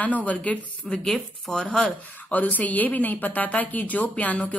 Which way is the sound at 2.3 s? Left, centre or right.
Left.